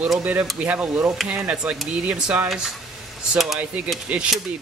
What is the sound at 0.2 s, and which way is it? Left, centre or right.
Speech, centre.